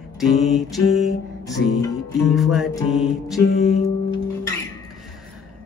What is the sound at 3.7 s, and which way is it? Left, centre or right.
Music, centre.